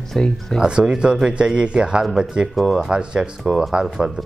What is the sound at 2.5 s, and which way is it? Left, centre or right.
Speech, centre.